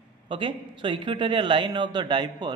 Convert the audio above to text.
Okay, so equatorial line of the dipole.